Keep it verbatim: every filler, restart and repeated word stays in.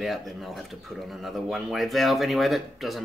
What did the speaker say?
Out, then I'll have to put on another one-way valve. Anyway, that doesn't